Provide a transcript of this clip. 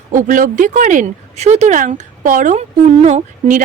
উপলব্ধি করেন। সুতরাং পরম পুণ্য।